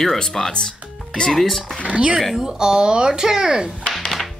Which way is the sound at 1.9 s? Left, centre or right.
Right.